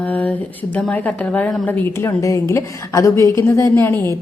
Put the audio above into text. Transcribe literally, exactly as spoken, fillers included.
ശുദ്ധമായ കറ്റാർവാഴ നമ്മുടെ വീട്ടിലുണ്ട് എങ്കിൽ അത് ഉപയോഗിക്കുന്നത് തന്നെയാണ്.